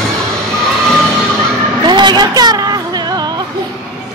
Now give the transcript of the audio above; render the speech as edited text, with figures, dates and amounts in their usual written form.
Caralho!